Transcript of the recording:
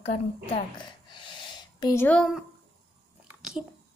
Так, берем.